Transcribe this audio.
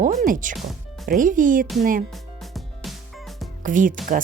Сонечко привітне. Квітка.